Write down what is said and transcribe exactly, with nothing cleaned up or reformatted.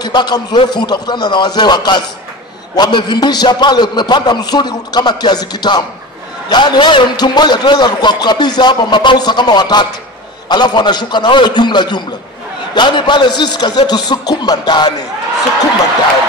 Kibaka mzoefu utakutana na wazee wa kazi wamevimbisha pale, umepanda msuli kama kiazi kitamu. Yaani wewe mtu mmoja tunaweza tukakukabidhi hapa mabausa kama watatu, alafu anashuka na wewe jumla jumla. Yaani pale sisi kazi yetu sukuma ndani, sukuma ndani.